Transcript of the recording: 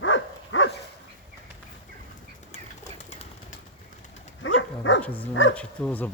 Ciekawe, czy zleci tu.